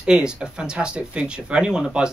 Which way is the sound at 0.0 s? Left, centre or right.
Centre.